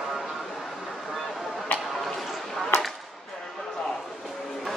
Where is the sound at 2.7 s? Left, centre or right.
Left.